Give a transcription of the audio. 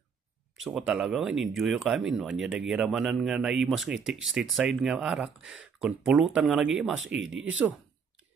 So talaga nga in-enjoy kami no anya dagiramanan nga naimas nga stateside nga arak kun pulutan nga nagimas di iso.